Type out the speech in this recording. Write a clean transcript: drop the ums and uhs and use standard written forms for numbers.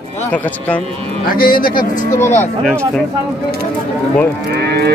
40ga chiqqan. Aka, endi 40 chiqdi bolasi. Endi chiqdim.